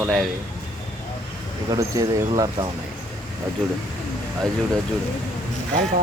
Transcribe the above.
అవి ఇక్కడ వచ్చేది ఎగులాడుతూ ఉన్నాయి. అది చూడు, అది చూడు, అది చూడు.